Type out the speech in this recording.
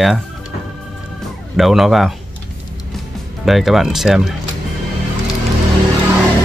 Đấu nó vào. Đây các bạn xem.